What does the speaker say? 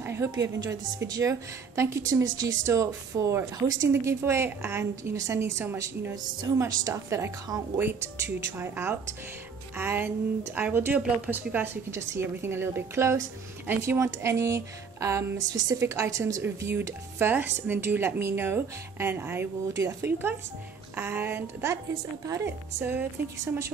I hope you have enjoyed this video. Thank you to MissG Store for hosting the giveaway and, you know, sending so much, you know, so much stuff that I can't wait to try out. And I will do a blog post for you guys so you can just see everything a little bit close. And if you want any specific items reviewed first, then do let me know and I will do that for you guys. And that is about it. So thank you so much for